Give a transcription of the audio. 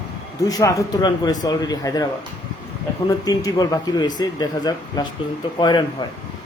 278 run করেছে already Hyderabad. এখনও 3টি বল বাকি রয়েছে, দেখা যাক লাস্ট পর্যন্ত কয় রান হয়।